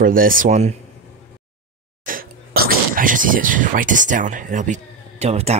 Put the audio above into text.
For this one. Okay, I just need to write this down and I'll be done with that.